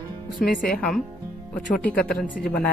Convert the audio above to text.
उसमें से हम वो छोटी कतरन से जो बनाया।